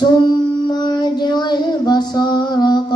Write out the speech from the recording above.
ثم ارجع البصر.